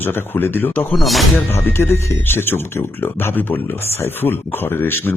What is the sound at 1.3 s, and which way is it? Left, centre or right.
Speech, left.